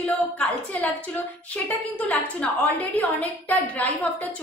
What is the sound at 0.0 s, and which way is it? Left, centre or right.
A woman's voice, left.